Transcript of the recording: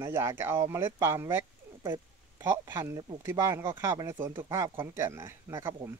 นะอยากจะเอาเมล็ดปาล์มแว็กไปเพาะพันธุ์ปลูกที่บ้านก็เข้าไปในสวนสุขภาพขอนแก่นนะครับผม